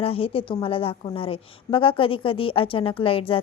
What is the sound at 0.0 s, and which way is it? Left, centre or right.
A woman's voice, left.